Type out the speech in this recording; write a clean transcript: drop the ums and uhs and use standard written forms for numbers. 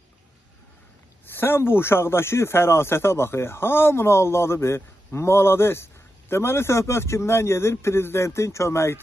Sən bu uşaqdakı fərasətə bax, hamını aldadı be, malades. Deməli söhbət kimdən gedir? Prezidentin köməkçisi.